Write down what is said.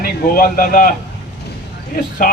आणि गोवाल दादा, हे.